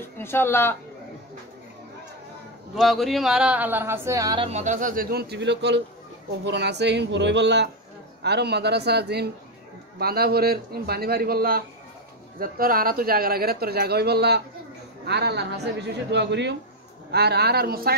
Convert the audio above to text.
Incállah, dua goríyum añára Allar hañsé, añárar madrasa zedún tibil ókkol ofuron asé, hín fura óibolla, aró madrasa ziín bañdá forer, hín bañdí faribólla, zettór añáráttu zaga lager, ettór zaga óibolla, añára Allar hañsé beci beci dua goríyum. Ar añárar musaid.